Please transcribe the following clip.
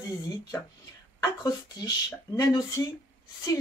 Zizik, acrostiche, nanosi,